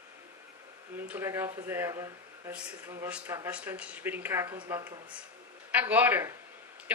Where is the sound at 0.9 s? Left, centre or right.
Centre.